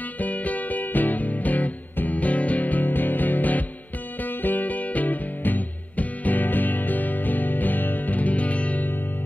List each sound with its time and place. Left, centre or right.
0.2 s music: left